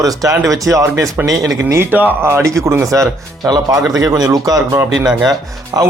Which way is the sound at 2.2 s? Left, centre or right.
Right.